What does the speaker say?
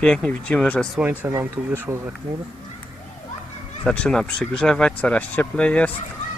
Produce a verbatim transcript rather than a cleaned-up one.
Pięknie widzimy, że słońce nam tu wyszło za chmur. Zaczyna przygrzewać, coraz cieplej jest.